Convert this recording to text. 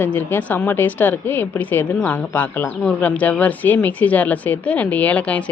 செஞ்சுருக்கேன். செம்ம டேஸ்ட்டாக இருக்குது. எப்படி செய்யுதுன்னு வாங்க பார்க்கலாம். 100 கிராம் ஜவ்வரிசியை மிக்சி ஜாரில் சேர்த்து 2 ஏலக்காயும்.